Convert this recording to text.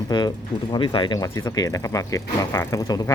ำเภออุทุมพรพิสัยจังหวัดศรีสะเกษนะครับมาเก็บมาฝากท่านผู้ชมทุกท่าน